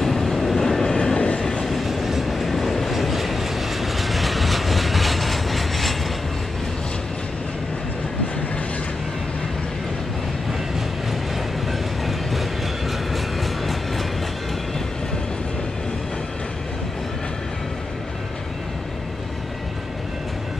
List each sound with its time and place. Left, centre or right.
0.0 s train: centre
0.9 s train: left
1.7 s train: centre
12.3 s train: centre